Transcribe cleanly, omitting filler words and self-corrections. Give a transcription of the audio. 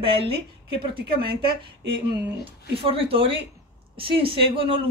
Belli che praticamente i fornitori si inseguono.